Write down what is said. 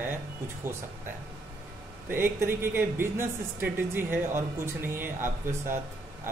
कुछ हो सकता है। तो एक तरीके के बिजनेस स्ट्रेटजी है और कुछ नहीं है। आपके साथ।